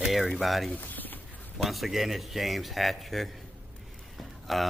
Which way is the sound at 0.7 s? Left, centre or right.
Left.